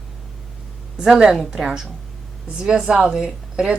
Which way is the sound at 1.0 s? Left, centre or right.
Centre.